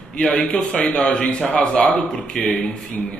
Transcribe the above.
E aí que eu saí da agência arrasado, porque, enfim,